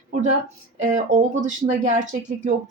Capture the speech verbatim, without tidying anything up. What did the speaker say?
Burada e, olgu dışında gerçeklik yok.